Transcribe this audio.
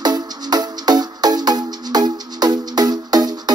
(no speech)